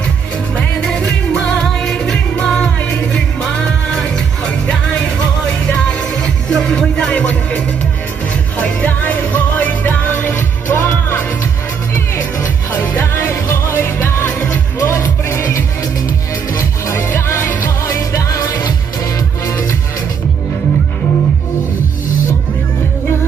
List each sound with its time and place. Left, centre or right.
0.9 s music: centre
2.7 s music: left
3.1 s music: centre; by 17.5 s left
17.8 s music: left